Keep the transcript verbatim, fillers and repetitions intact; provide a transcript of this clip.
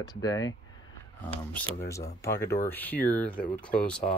Today. Um, so there's a pocket door here that would close off.